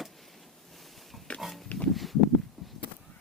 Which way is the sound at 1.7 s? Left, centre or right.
Left.